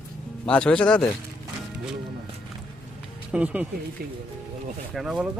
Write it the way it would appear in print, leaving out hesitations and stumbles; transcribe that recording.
মাছ হয়েছে তাদের? কেন বলো তো?